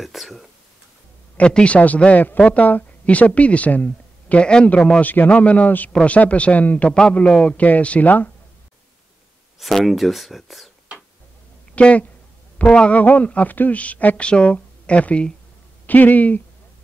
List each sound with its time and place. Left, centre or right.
0.0 s speech: centre
1.3 s a woman's voice: centre
5.0 s speech: left
6.9 s a man's voice: centre
7.5 s speech: left
9.6 s speech: centre
11.7 s speech: left